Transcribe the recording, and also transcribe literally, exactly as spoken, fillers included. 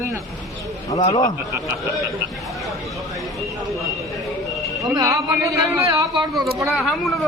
હાલો હાલો. અમે આ પાડતો આ પાડતો હતો, પણ આ સામું નતો.